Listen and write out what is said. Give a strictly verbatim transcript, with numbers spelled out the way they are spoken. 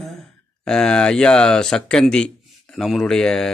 அஹ் ஐயா சக்கந்தி நம்மளுடைய.